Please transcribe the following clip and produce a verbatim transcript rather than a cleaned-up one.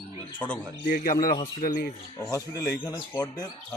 ছোট ভাই। দিয়ে কি আপনারা হসপিটাল নিয়ে গেছেন? হসপিটালে এইখানে স্পট ডেথ।